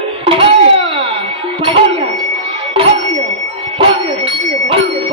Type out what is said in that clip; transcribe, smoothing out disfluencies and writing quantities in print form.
ಪಡಿಯ ಪಡಿಯ ಪಡಿಯ ಪಡಿಯ.